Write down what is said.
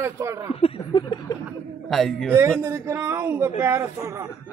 சொல்றான். ஐயோ. எழுந்திருக்கிறான், உங்க பேரை சொல்றான்.